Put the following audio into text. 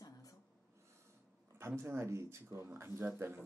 않아서? 밤 생활이 지금 안 좋았다는.